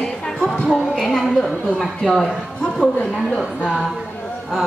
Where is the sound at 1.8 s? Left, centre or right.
Centre.